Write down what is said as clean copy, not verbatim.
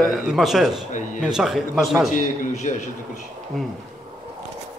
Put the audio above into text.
المساج من ساخي المساج. الوجه كلشي.